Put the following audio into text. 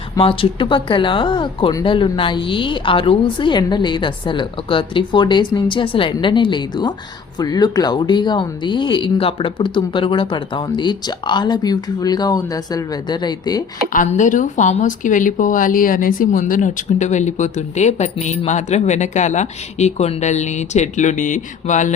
మా చుట్టుపక్కల కొండలున్నాయి. ఆ రోజు ఎండ లేదు అస్సలు. ఒక 3-4 డేస్ నుంచి అసలు ఎండనే లేదు. ఫుల్ క్లౌడీగా ఉంది. ఇంకా అప్పుడప్పుడు తుంపర కూడా పడతా ఉంది. చాలా బ్యూటిఫుల్గా ఉంది అసలు వెదర్ అయితే. అందరూ ఫామ్ హౌస్కి వెళ్ళిపోవాలి అనేసి ముందు నడుచుకుంటూ వెళ్ళిపోతుంటే, బట్ నేను మాత్రం వెనకాల ఈ కొండల్ని, చెట్లుని, వాళ్ళ.